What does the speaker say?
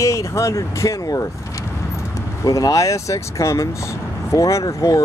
800 Kenworth with an ISX Cummins, 400 horse.